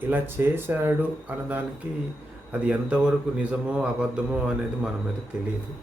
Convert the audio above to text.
ఇలా చేశాడు అన్నదానికి అది ఎంతవరకు నిజమో అబద్ధమో అనేది మనమైతే తెలియదు.